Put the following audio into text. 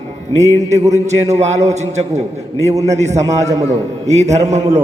నీ ఇంటి గురించే నువ్వు ఆలోచించకు. నీ ఉన్నది సమాజములో, ఈ ధర్మములో.